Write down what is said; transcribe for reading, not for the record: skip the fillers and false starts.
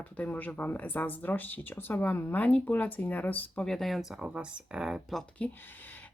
Tutaj może Wam zazdrościć. Osoba manipulacyjna, rozpowiadająca o Was plotki.